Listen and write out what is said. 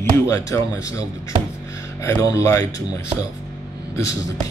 You, I tell myself the truth. I don't lie to myself. This is the key.